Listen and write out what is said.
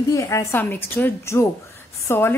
भी ऐसा मिक्सचर जो सॉलिड।